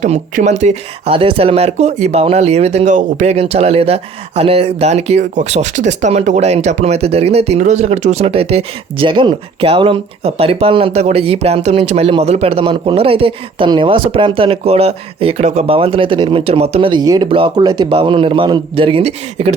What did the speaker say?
ముఖ్యమంత్రి ఆదేశాల మేరకు ఈ భవనాలు ఏ విధంగా ఉపయోగించాలా లేదా అనే దానికి ఒక స్పష్టత ఇస్తామంటూ కూడా ఆయన చెప్పడం అయితే జరిగింది. అయితే ఇన్ని రోజులు ఇక్కడ చూసినట్టయితే జగన్ కేవలం పరిపాలన అంతా కూడా ఈ ప్రాంతం నుంచి మళ్ళీ మొదలు పెడదాం అనుకున్నారు. అయితే తన నివాస ప్రాంతానికి కూడా ఇక్కడ ఒక భవంతిని అయితే నిర్మించారు. మొత్తం మీద 7 బ్లాకుల్లో అయితే భవనం నిర్మాణం జరిగింది. ఇక్కడ.